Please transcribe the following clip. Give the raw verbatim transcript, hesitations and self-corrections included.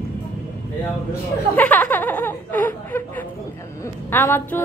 আমার চুল।